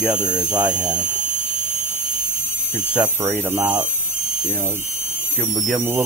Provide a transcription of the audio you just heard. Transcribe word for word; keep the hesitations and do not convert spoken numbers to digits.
Together as I have. You can separate them out, you know, give them, give them a little.